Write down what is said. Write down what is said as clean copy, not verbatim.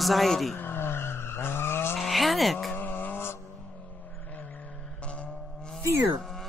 Anxiety. Panic. Fear.